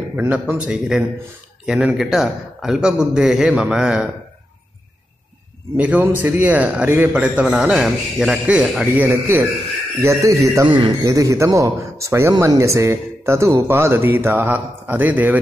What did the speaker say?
விண்ணப்பம் செய்கிறேன். என்னன்னு கேட்டால், அல்பபுத்தேகே மம, மிகவும் சிறிய அறிவை படைத்தவனான எனக்கு, அடியேனுக்கு, எது ஹிதம் எது ஹிதமோ ஸ்வயம் மன்யசே தது உபாததீதாக, அதை.